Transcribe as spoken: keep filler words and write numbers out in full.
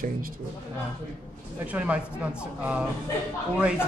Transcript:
Change to it. Uh, actually, my students uh, always.